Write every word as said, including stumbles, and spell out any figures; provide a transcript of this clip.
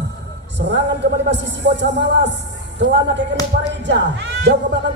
Serangan kembali masih si bocah malas. Kelana Keken Pareja jauh ke belakang.